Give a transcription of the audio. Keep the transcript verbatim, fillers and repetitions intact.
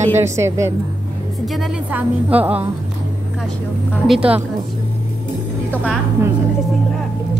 Number seven. Si Janalyn sa amin. Oo. Casio. Dito ako. Dito ka? Hmm.